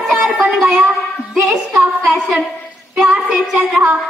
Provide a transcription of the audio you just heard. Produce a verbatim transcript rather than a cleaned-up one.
बन गया देश का फैशन, प्यार से चल रहा।